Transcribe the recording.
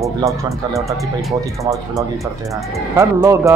वो vlog join कर लें और टकी भाई बहुत ही कमाल की व्लॉगिंग करते हैं। हेलो।